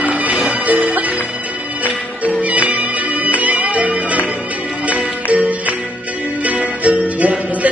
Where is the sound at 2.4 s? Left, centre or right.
Right.